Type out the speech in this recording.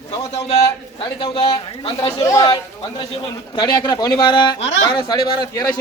14.25, 14.5, 1500 रुपये, 1500 रुपये, 11.5, 11.75, 12, 12.5, 1300.